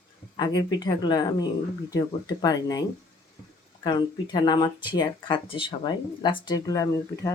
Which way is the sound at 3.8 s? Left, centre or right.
Centre.